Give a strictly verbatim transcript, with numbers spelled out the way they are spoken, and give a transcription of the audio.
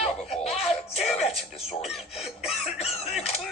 Rubber balls that stun and disorient them.